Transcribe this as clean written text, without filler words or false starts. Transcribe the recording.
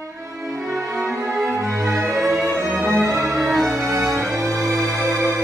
(no speech)